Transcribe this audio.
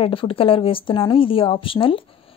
Red food colour వేస్తున్నాను, ఇది optional.